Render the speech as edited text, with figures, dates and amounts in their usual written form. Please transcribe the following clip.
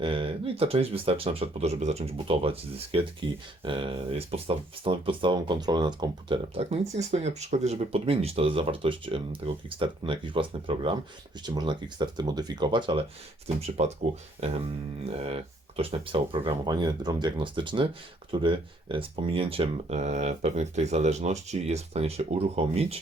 No i ta część wystarczy na przykład po to, żeby zacząć bootować z dyskietki, stanowi podstawową kontrolę nad komputerem. Tak? No nic nie stoi na przeszkodzie, żeby podmienić to zawartość tego kickstartu na jakiś własny program. Oczywiście można kickstarty modyfikować, ale w tym przypadku ktoś napisał oprogramowanie, ROM diagnostyczny, który z pominięciem pewnych tutaj zależności jest w stanie się uruchomić.